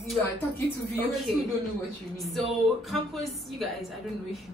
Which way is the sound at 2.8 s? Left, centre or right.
Centre.